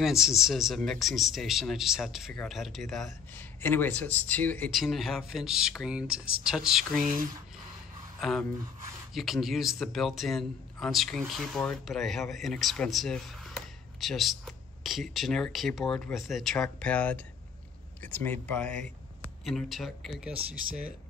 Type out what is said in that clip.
Instances of mixing station. I just have to figure out how to do that. Anyway, so it's two 18.5-inch screens. It's touch screen. You can use the built-in on-screen keyboard, but I have an inexpensive, just generic keyboard with a trackpad. It's made by Innotek, I guess you say it.